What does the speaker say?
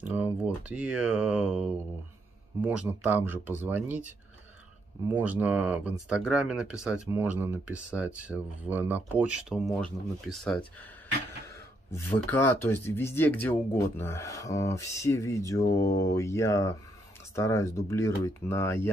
Вот, и можно там же позвонить, можно в Инстаграме написать, можно написать на почту, можно написать в ВК, то есть везде, где угодно. Все видео я стараюсь дублировать на.